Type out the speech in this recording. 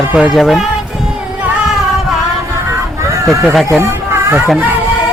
করে যাবেন, দেখতে থাকেন। দেখেন।